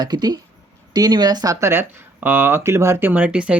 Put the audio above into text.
किती? तीन वेळा साताऱ्यात अखिल भारतीय मराठी साहित्य.